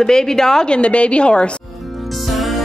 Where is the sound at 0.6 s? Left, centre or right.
Left.